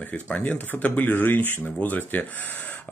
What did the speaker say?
Респондентов. Это были женщины в возрасте